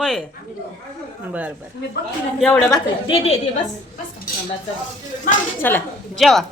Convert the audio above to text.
होय, बर बर. एवढ्या भाकरी दे दे दे बस. चला, जेवा.